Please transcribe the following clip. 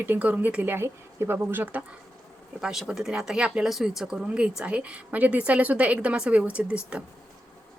Fitting करून घेतलेली आहे. हे बघू शकता, हे अशा पद्धतीने आता हे आपल्याला सुईचं करून घ्यायचं आहे, म्हणजे दिसायला सुद्धा एकदम असं व्यवस्थित दिसतं.